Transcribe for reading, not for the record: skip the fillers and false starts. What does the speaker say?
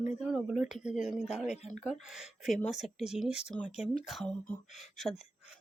তখন ও বললো ঠিক আছে তুমি দাঁড়াও, এখানকার ফেমাস একটা জিনিস তোমাকে আমি খাওয়াবো। সাথে।